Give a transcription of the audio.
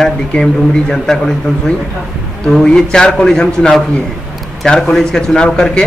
DKM Dumri, Janata college Dhansoi. तो ये 4 college हम चुनाव किए हैं। 4 कॉलेज का चुनाव करके।